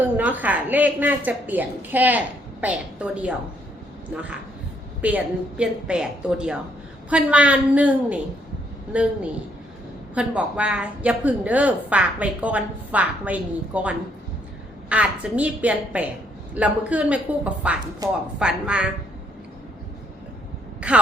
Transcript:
เนาะค่ะ เลขน่าจะเปลี่ยนแค่8ตัวเดียว เนาะค่ะ เปลี่ยน8ตัวเดียว เพิ่นว่าหนึ่งนี่ หนึ่งนี่ เพิ่นบอกว่าอย่าพึ่งเด้อฝากไว้ก่อน ฝากไว้นี่ก่อน อาจจะมีเปลี่ยนแปลงแล้วเมื่อคืนแม่ครู่กับฝันพร้อมฝันมา เขา